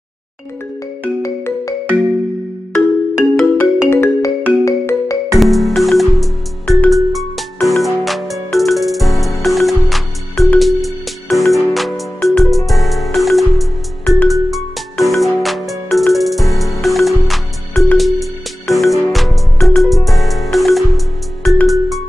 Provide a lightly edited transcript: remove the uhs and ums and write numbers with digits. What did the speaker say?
(no speech)